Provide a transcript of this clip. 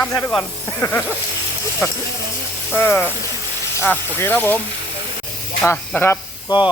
ำใช้ไปก่อน เออ อ่ะโอเคครับผม อ่ะนะครับก็